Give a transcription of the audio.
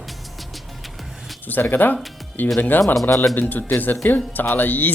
చూసారు కదా, ఈ విధంగా మరమరాల లడ్డుని చుట్టేసరికి చాలా ఈజీ.